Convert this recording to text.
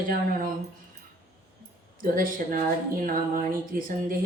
गजाननं. द्वादशनामानि त्रिसन्ध्येः.